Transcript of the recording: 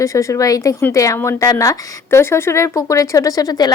শ্বশুরবাড়িতে কিন্তু এমনটা না। তো শ্বশুরের পুকুরে ছোট ছোট।